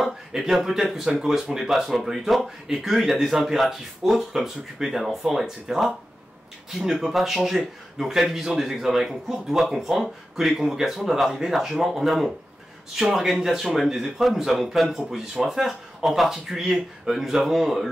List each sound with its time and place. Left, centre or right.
0.0 s speech: centre